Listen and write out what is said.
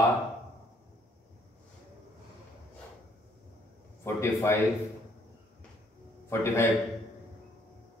45 45।